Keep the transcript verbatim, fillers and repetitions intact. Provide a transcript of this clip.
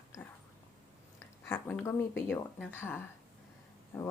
ผักมันก็มีประโยชน์นะคะ